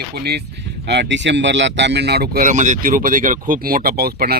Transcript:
19 डिसेंबरला तामिळनाडूकर म्हणजे तिरुपतीकर खूप मोठा पाऊस पडणार.